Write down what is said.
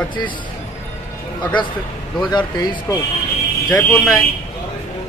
25 अगस्त 2023 को जयपुर में।